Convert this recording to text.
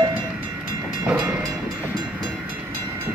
(no speech)